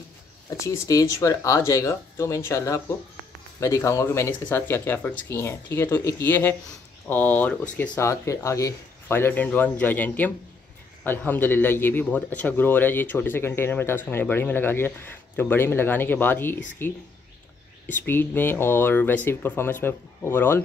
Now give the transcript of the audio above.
अच्छी स्टेज पर आ जाएगा तो मैं इंशाल्लाह आपको मैं दिखाऊंगा कि मैंने इसके साथ क्या क्या एफर्ट्स की हैं, ठीक है। तो एक ये है और उसके साथ फिर आगे फाइलोडेंड्रॉन जाइजेंटियम, अल्हम्दुलिल्लाह ये भी बहुत अच्छा ग्रो हो रहा है। ये छोटे से कंटेनर में था, उसको मैंने बड़े में लगा लिया। तो बड़े में लगाने के बाद ही इसकी स्पीड में और वैसे भी परफॉर्मेंस में ओवरऑल।